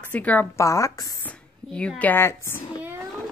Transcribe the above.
Boxy Girl box. You get two.